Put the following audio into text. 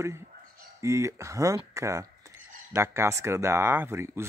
E arranca da casca da árvore os